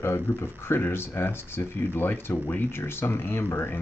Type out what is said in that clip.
group of critters asks if you'd like to wager some amber in